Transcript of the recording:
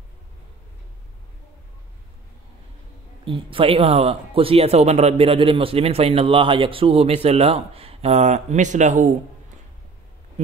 كسي ثوبا برجل مسلم فإن الله يكسوه مثله.